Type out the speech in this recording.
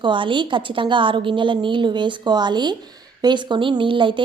ఖచ్చితంగా 6 గిన్నెల నీళ్లు వేసుకోవాలి. వేసుకొని నీళ్ళు అయితే